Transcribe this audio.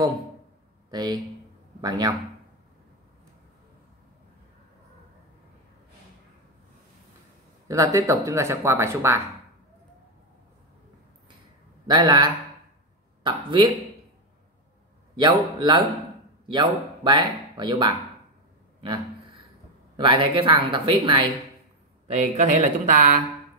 Thì bằng nhau. Chúng ta tiếp tục, chúng ta sẽ qua bài số 3. Đây là tập viết dấu lớn, dấu bé và dấu bằng. Vậy thì cái phần tập viết này thì có thể là chúng ta